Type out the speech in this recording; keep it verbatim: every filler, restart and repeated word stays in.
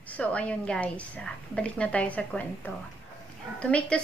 So, ayun guys, balik na tayo sa kwento. To make the